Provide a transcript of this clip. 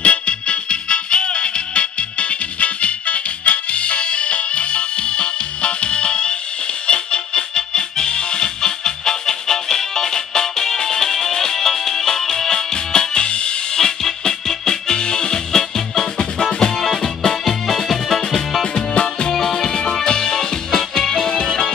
(no speech)